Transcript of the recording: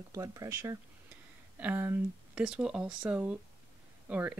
Blood pressure. This will also, or